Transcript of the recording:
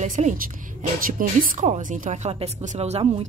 É excelente. Ela é tipo um viscose, então é aquela peça que você vai usar muito.